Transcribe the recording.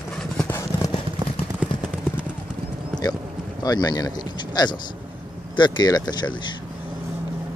Jó, hagyj menjenek egy kicsit. Ez az. Tökéletes ez is.